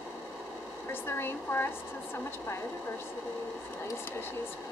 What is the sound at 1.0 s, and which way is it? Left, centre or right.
Speech, left.